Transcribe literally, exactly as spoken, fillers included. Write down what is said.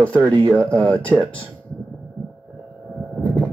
thirty uh, uh, tips.